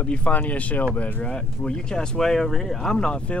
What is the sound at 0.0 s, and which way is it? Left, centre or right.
Speech, left.